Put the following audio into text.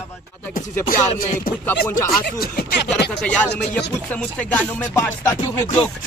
किसी से प्यार में खुद का पोंछा आंसू, खुद का रखा ख्याल में, ये पूछते मुझसे गानों में बांटता क्यों है दुख।